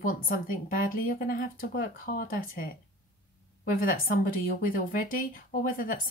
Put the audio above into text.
Want something badly, you're going to have to work hard at it. Whether that's somebody you're with already or whether that's